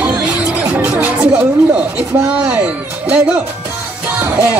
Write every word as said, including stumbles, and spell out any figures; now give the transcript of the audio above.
즐거움도 It's mine. Let go.